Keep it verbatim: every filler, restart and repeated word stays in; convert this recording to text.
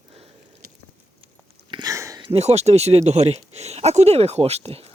Не хочете ви сюди до гори. А куди ви хочете?